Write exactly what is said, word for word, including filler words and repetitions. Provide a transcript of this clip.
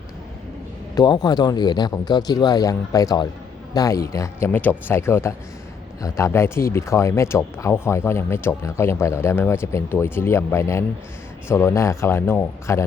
ตัวเอาคอยตัวอื่นนะผมก็คิดว่ายังไปต่อได้อีกนะยังไม่จบ cycle ตราบใดที่ Bitcoin ไม่จบเอาคอยก็ยังไม่จบนะก็ยังไปต่อได้ไม่ว่าจะเป็นตัว Ethereum Binance Solana Cardano Cardano.